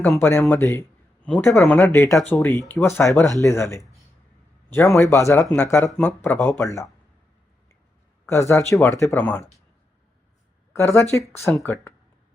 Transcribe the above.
कंपन्यांमध्ये मोठ्या प्रमाणात डेटा चोरी किंवा सायबर हल्ले झाले, ज्यामुळे बाजारात नकारात्मक प्रभाव पडला. कर्जाचे वाढते प्रमाण. कर्जाचे संकट.